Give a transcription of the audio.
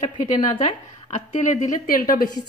ফেটে না যায়, আর তেলে দিলে তেলটা বেশি।